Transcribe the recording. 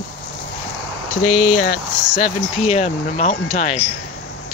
Today at 7 p.m. Mountain Time.